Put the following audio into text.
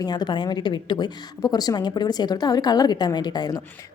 ഞാൻ അത് പറയാൻ വേണ്ടിയിട്ട് വിട്ടുപോയി. അപ്പോൾ കുറച്ച് മഞ്ഞൾപ്പൊടി കൂടി ചേർത്ത് കൊടുത്ത് ആ ഒരു കളർ കിട്ടാൻ വേണ്ടിയിട്ടായിരുന്നു.